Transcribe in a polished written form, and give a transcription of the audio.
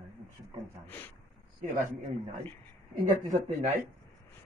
Subkan sa. Kaya kasi inay. Ingat sa tinay.